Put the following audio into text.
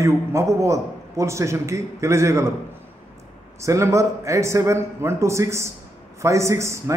మరియు మహబూబాబాద్ పోలీస్ స్టేషన్కి తెలియజేయగలరు. Cell number 87126569.